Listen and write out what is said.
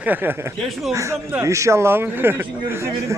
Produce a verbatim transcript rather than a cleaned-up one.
Keşke olsam da. İnşallah abi. Senin de işin görürse benim.